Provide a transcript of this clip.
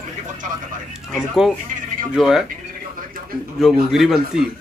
हमको जो है जो घुघरी बनती।